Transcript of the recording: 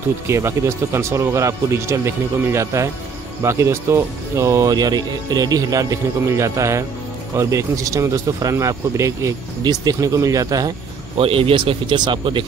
Bluetooth के। बाकी दोस्तों कंसोल वगैरह आपको डिजिटल देखने को मिल जाता है। बाकी दोस्तों और यार LED headlight देखने को मिल जाता है। और ब्रेकिंग सिस्टम में दोस्तों फ्रंट में आपको ब्रेक एक डिस्क देखने को मिल जाता है और ABS का फीचर्स आपको देखने।